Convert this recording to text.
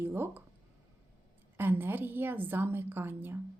Енергія замикання.